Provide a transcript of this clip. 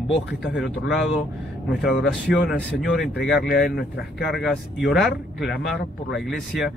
Vos que estás del otro lado, nuestra adoración al Señor, entregarle a Él nuestras cargas y orar, clamar por la iglesia.